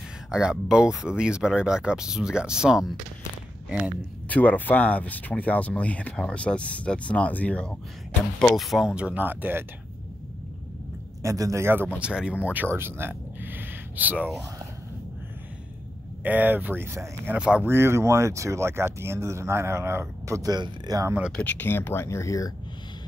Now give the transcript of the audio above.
I got both of these battery backups. This one's got some, and 2 out of 5 is 20,000 milliamp hours. So that's not zero. And both phones are not dead. And then the other one's got even more charge than that. So everything. And if I really wanted to, like at the end of the night, I don't know, I'm gonna pitch a camp right near here.